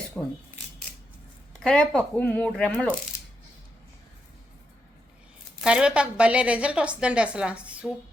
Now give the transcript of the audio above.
వేసుకోండి. కరివేపాకు 3 రెమ్మలు. కరివేపాకు భలే రిజల్ట్ వస్తుందండి అసలు.